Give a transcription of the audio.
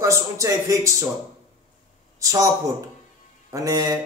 ઊંચાઈ ફિક્સ હોત 6 ફૂટ અને.